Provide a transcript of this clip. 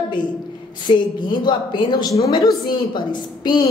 B, seguindo apenas os números ímpares.